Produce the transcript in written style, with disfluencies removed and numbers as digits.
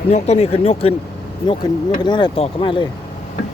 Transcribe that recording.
ยกตัวนี้ขึ้นยกขึ้นยกขึ้นยกขึ้นแล้วตอกเข้ามาเลย